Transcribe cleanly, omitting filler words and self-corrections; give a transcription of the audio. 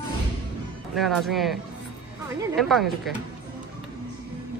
내가 나중에 아, 아니야. 엠빵 해줄게.